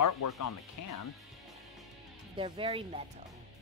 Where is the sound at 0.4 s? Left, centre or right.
Left.